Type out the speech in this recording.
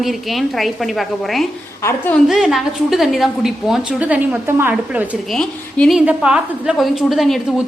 வாங்கியிருக்கேன், ட்ரை பண்ணி பார்க்க போகிறேன். அடுத்து வந்து நாங்கள் சுடு தண்ணி தான் குடிப்போம். சுடு தண்ணி மொத்தமாக அடுப்பில் வச்சுருக்கேன். இனி இந்த பாத்திரத்தில் கொஞ்சம் சுடு தண்ணி எடுத்து.